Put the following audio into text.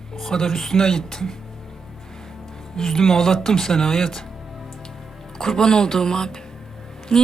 O kadar üstüne gittim. Üzdüm, ağlattım seni Hayat. Kurban olduğum abim.